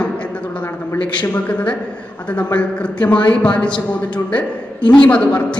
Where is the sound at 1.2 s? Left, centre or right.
Centre.